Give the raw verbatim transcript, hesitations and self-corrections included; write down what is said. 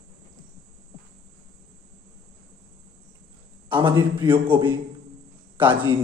আমাদের প্রিয় কবি কাজী।